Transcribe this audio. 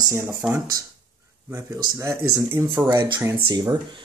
See in the front, you might be able to see that, is an infrared transceiver.